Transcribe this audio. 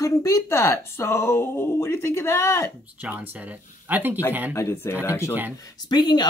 Couldn't beat that. So what do you think of that? John said it. I think he can. I did say it, actually. I think he can. Speaking